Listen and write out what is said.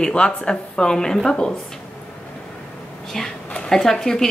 Lots of foam and bubbles. Yeah. I talked to your